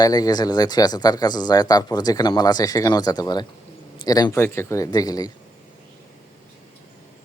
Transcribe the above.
গেছিল যে থুয়ে আছে তার কাছে যায়, তারপরে যেখানে মাল আছে সেখানেও যেতে পারে। এটা আমি পরীক্ষা করে দেখিলি।